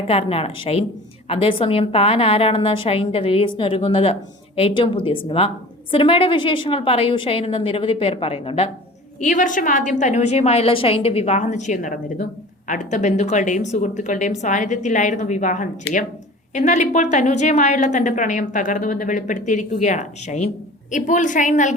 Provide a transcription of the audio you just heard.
ക്കാരനാണ് ഷൈൻ. അതേസമയം താൻ ആരാണെന്ന ഷൈന്റെ റിലീസിനൊരുങ്ങുന്നത് ഏറ്റവും പുതിയ സിനിമ. സിനിമയുടെ വിശേഷങ്ങൾ പറയൂ ഷൈൻ എന്ന് നിരവധി പേർ പറയുന്നുണ്ട്. ഈ വർഷം ആദ്യം തനൂജയുമായുള്ള ഷൈന്റെ വിവാഹ നിശ്ചയം നടന്നിരുന്നു. അടുത്ത ബന്ധുക്കളുടെയും സുഹൃത്തുക്കളുടെയും സാന്നിധ്യത്തിലായിരുന്നു വിവാഹ നിശ്ചയം. എന്നാൽ ഇപ്പോൾ തനൂജയുമായുള്ള തന്റെ പ്രണയം തകർന്നുവെന്ന് വെളിപ്പെടുത്തിയിരിക്കുകയാണ് ഷൈൻ. ഇപ്പോൾ ഷൈൻ നൽകിയ